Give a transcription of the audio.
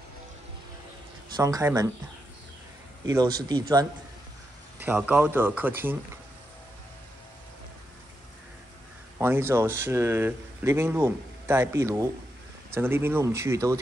双开门，一楼是地砖，挑高的客厅。往里走是 living room 带壁炉，整个 living room 区域都。